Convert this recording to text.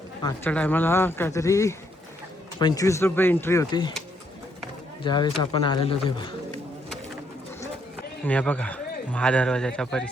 मागच्या टायमाला काहीतरी 25 रुपये एंट्री होती ज्यावेळेस आपण आलेलो तेव्हा. आणि हे बघा महादरवाजाचा परिसर.